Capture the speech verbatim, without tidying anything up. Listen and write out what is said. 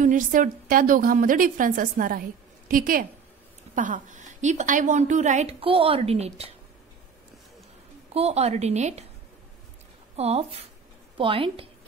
Units त्या दोघांमध्ये difference असणार आहे. ठीक आहे. पहा, if I want to write coordinate coordinate of point.